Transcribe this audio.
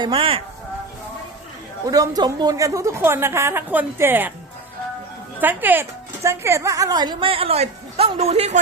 มาก อุดมสมบูรณ์กันทุกๆคนนะคะ ทั้งคนแจก สังเกตว่าอร่อยหรือไม่อร่อยต้องดูที่คน